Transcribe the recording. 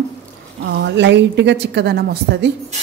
లైట్గా చిక్కదనం వస్తుంది.